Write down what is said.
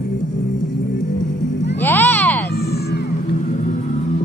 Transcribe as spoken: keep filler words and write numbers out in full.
Yes!